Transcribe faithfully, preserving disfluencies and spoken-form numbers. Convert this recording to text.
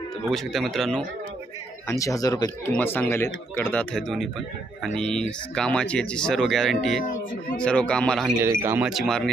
तर बघू शकता मित्रांनो, ऐंशी हजार रुपये किंमत सांगायलेत. कडदात आहे दोन्ही पण आणि कामाची याची सर्व गॅरंटी आहे. सर्व कामाला आणलेले आहे, कामाची मारणे.